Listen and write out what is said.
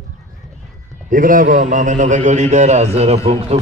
I brawo, mamy nowego lidera, 0 punktów.